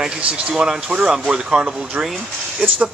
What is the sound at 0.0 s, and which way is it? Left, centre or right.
Speech, centre.